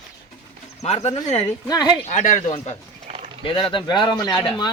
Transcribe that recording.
મારતા નથી ને હજી? ના હેડી. આડા રહેજો પાસે. બે દાડા તમે ભેળા રહો મને આડા.